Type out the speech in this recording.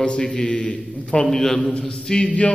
Cose che un po' mi danno fastidio.